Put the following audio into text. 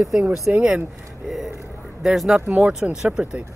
Thing we're seeing, and there's not more to interpret.